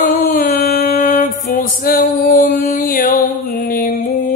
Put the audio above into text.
أنفسهم يظلمون.